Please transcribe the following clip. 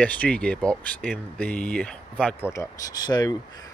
DSG gearbox in the VAG products. So